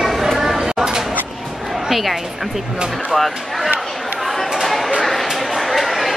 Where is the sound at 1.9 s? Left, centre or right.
Centre.